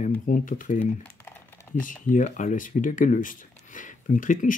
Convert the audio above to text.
Beim Runterdrehen ist hier alles wieder gelöst. Beim dritten